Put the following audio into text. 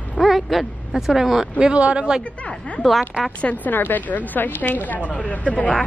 All right, good. That's what I want. We have a lot of black accents in our bedroom, so I think the black.